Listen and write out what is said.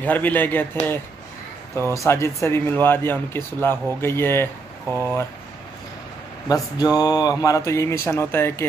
घर भी ले गए थे, तो साजिद से भी मिलवा दिया, उनकी सुलह हो गई है। और बस जो हमारा तो यही मिशन होता है कि।